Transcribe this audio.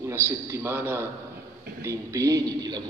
Una settimana di impegni, di lavoro.